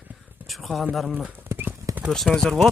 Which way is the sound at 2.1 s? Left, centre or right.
Centre.